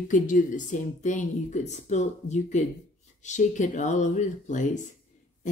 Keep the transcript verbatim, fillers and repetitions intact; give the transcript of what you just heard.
You could do the same thing. You could spill, you could shake it all over the place.